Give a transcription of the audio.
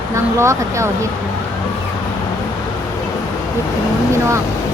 นั่งรอเขาเจ้าเฮ็ด ถนนพี่น้อง